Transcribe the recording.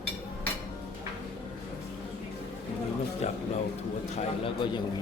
วันนี้นอกจากเราทัวร์ไทยแล้วก็ยังมี